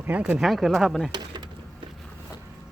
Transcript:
แห้งขึ้นแห้งขึ้นแล้วครับบัดนี้